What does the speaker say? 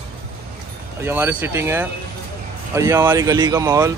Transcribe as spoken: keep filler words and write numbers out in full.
और ये हमारी सिटिंग है और ये हमारी गली का माहौल।